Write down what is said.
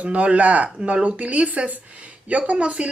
No lo utilices. Yo como sí.